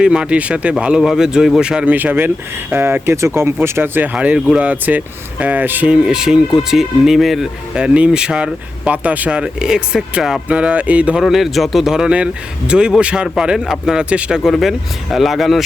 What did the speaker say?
মাটির সাথে ভালোভাবে জৈব সার মিশাবেন। কেঁচো কম্পোস্ট আছে, হাড়ের গুঁড়া আছে, শিংকুচি, নিম সার, পাতা সার এক্সেট্রা। আপনারা এই ধরনের যত ধরনের জৈব সার পারেন আপনারা চেষ্টা করবেন লাগানোর।